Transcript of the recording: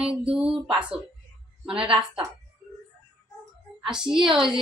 দূর পাশত মানে রাস্তা আসিয়ে ওই যে।